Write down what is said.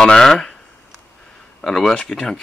Down there. Otherwise, get down.